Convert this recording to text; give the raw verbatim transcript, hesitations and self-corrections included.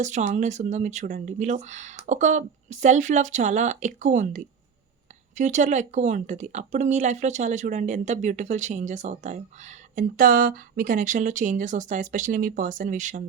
Strongness ఉందో మీరు చూడండి. మీలో ఒక సెల్ఫ్ లవ్ చాలా ఎక్కువ ఉంది. ఫ్యూచర్లో ఎక్కువ ఉంటుంది. అప్పుడు మీ లైఫ్లో చాలా చూడండి ఎంత బ్యూటిఫుల్ చేంజెస్ అవుతాయో, ఎంత మీ కనెక్షన్లో చేంజెస్ వస్తాయి, ఎస్పెషల్లీ మీ పర్సన్ విషయంలో.